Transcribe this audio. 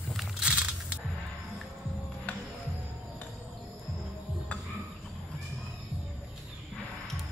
(no speech)